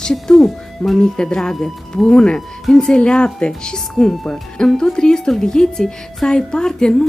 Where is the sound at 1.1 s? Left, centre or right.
Left.